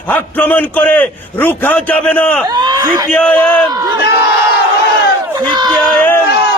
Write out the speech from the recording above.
আক্রমণ করে রুখা যাবে না। CPIM, CPIM.